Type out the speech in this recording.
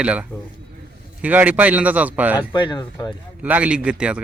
हो. ही गाडी पहिल्यांदाच आज पळाली? आज पहिल्यांदाच पळाली. लागली गती आज.